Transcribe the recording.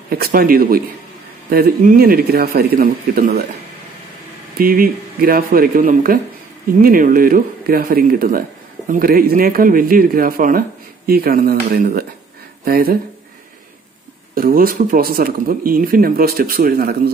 Expand ചെയ്ത് പോയി. അതായത് ഇങ്ങനൊരു ഗ്രാഫായിരിക്കും നമുക്ക് കിട്ടുന്നത്. PV graph വരയ്ക്കുമ്പോൾ നമുക്ക് ഇങ്ങനെയുള്ളൊരു ഗ്രാഫായിരിക്കും കിട്ടുന്നത്. നമുക്കറിയാം ഇതിനേക്കാൾ വലിയൊരു ഗ്രാഫാണ് ഈ കാണുന്നതെന്ന് പറയുന്നത്. അതായത് റിവേഴ്സിബിൾ പ്രോസസ്സ് നടക്കുമ്പോൾ ഈ infinite number of steps വഴി നടക്കുന്നത്.